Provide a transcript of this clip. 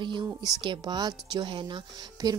रही हूँ। इसके बाद जो है ना फिर।